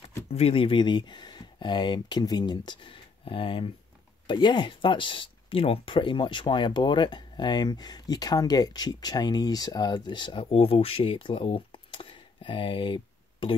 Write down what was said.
Really, really convenient. But yeah, that's, you know, pretty much why I bought it. You can get cheap Chinese, this oval shaped little blue.